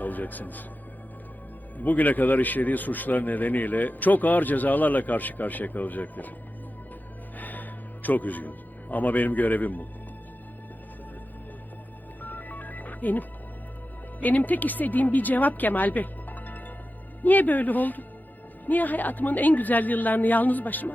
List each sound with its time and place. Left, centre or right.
0.0 s speech: left
1.8 s speech: left
7.3 s music: left
12.2 s music: left
14.2 s speech: left